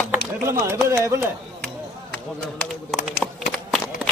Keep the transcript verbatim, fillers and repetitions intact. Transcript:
এইফালে মা, এইফালে, এইফালে।